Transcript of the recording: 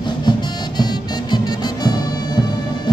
(no speech)